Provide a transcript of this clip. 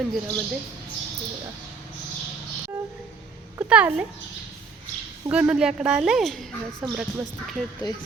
मंदिरामध्ये. हे बघा. कुठं आले? गणुल्याकडं आले. सम्राट मस्त खेळतोय.